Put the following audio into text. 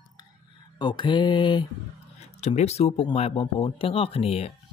OK ជម្រាបសួរពុកម៉ែបងប្អូនទាំងអស់គ្នា។